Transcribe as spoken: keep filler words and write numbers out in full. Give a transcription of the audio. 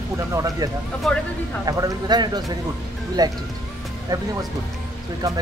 Food हमने order दिया था। Affordable भी था। अफोर्डेबल भी था। It was very good, we like it, everything was good, so we come.